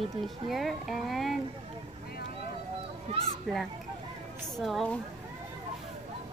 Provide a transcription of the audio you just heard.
Here and it's black. So.